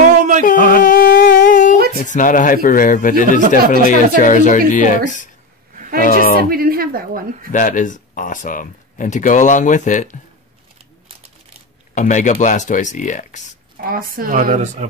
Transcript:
Oh my god! What? It's not a hyper rare, but it is definitely a Charizard GX. I just said we didn't have that one. That is awesome. And to go along with it, a Mega Blastoise EX. Awesome. Oh, that is